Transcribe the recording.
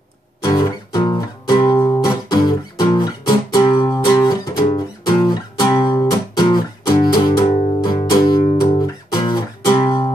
(no speech)